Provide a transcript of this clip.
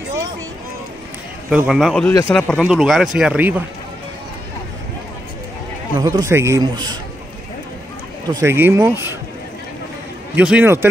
Resguardando, otros ya están apartando lugares ahí arriba. Nosotros seguimos. Nosotros seguimos. Yo soy en el Hotel.